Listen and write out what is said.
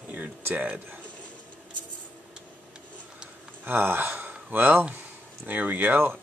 You're dead. Well, there we go.